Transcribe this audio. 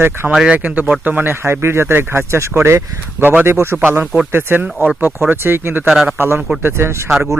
খামারিরা কিন্তু বর্তমানে হাইব্রিড জাতের ঘাস চাষ করে গবাদি পশু পালন করতেছেন। অল্প খরচেই কিন্তু তারা পালন করতেছেন। সারগুলো।